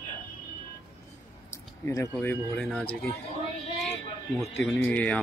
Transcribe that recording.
ये देखो भाई भोलेनाथ जी की मूर्ति बनी हुई है यहाँ।